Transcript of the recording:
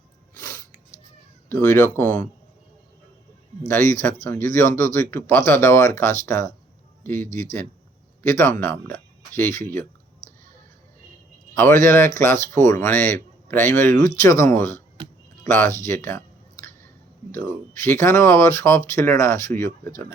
তো ওই রকম দাঁড়িয়ে থাকতাম, যদি অন্তত একটু পাতা দেওয়ার কাজটা যদি দিতেন, পেতাম না আমরা সেই সুযোগ। আবার যারা ক্লাস 4 মানে প্রাইমারির উচ্চতম ক্লাস যেটা, তো সেখানেও আবার সব ছেলেরা সুযোগ পেত না।